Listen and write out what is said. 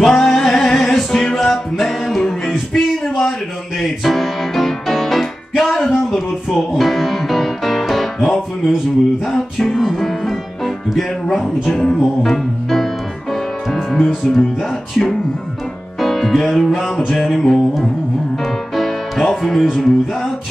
I stir up memories, been invited on dates. Got a number, but for often missing without you to get around much anymore. Missing without you to get around much anymore. Often missing without.